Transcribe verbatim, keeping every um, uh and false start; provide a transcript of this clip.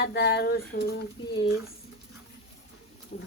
আদা, রসুন, পেঁয়াজ।